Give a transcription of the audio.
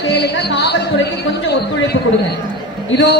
கேளுங்க, காவல்துறைக்கு கொஞ்சம் ஒத்துழைப்பு கொடுங்க. இதோ.